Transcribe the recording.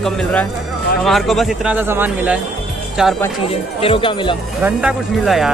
कम मिल रहा है हमारे को, बस इतना सा सामान मिला है, 4-5 चीज़ें। तेरे को क्या मिला? घंटा कुछ मिला यार।